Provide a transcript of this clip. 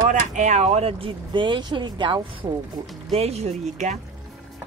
Agora é a hora de desligar o fogo. Desliga.